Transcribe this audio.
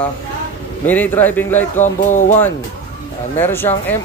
Mini driving light combo 1. Meron siyang